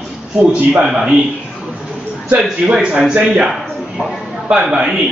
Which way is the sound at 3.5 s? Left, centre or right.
Centre.